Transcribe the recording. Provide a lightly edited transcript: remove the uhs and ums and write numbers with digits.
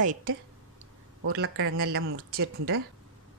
ആയിട്ട് ഉരുളക്കിഴങ്ങെല്ലാം മുറിച്ചിട്ടുണ്ട്.